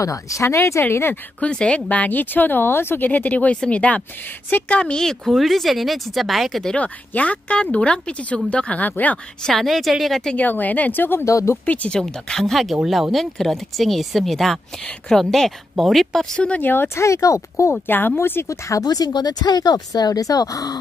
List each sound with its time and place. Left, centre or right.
0.0 s speech: left
1.4 s speech: centre
6.7 s speech: centre
9.4 s speech: centre
10.3 s speech: left
11.2 s speech: left
11.6 s speech: centre
16.3 s speech: centre; by 17.7 s left
17.7 s speech: left
18.7 s speech: left